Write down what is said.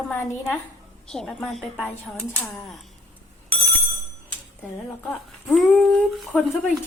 ประมาณนี้นะ เห็น ประมาณไปปลายช้อนชา แต่แล้วเราก็ปุ๊บคนเข้าไปอีก